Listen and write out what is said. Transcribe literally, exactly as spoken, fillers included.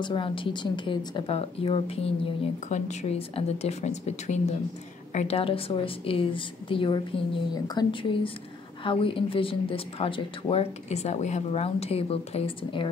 Around teaching kids about European Union countries and the difference between them. Our data source is the European Union countries. How we envision this project to work is that we have a round table placed in areas.